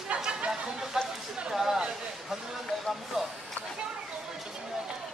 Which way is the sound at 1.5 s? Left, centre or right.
Centre.